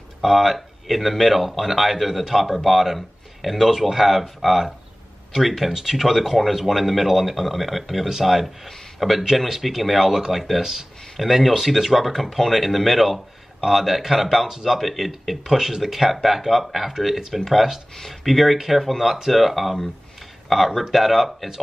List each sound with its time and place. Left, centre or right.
0.2 s speech: centre
8.1 s speech: centre
8.6 s speech: centre